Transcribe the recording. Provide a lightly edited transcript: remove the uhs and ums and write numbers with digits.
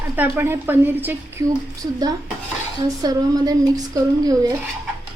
आता आपण हे पनीरचे क्यूबसुद्धा सर्वमध्ये मिक्स करून घेऊयात.